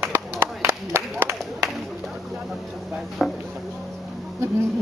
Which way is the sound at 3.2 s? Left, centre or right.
Centre.